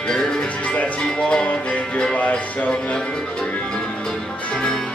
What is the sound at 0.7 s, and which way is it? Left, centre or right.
Music, left.